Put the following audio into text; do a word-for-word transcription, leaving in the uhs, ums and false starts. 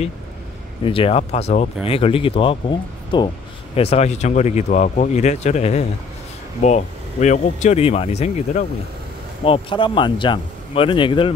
이제 아파서 병에 걸리기도 하고 또 회사가 휘청거리기도 하고 이래저래 뭐 우여곡절이 많이 생기더라고요. 뭐 파란만장 뭐 이런 얘기들.